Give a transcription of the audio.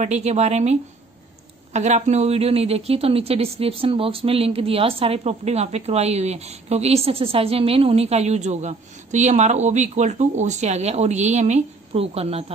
Property के बारे में। अगर आपने वो वीडियो नहीं देखी तो नीचे डिस्क्रिप्शन बॉक्स में लिंक दिया है, सारी प्रॉपर्टी वहां पे करवाई हुई है, क्योंकि इस एक्सरसाइज में मेन उन्हीं का यूज होगा। तो ये हमारा OB equal to OC आ गया और यही हमें प्रूव करना था।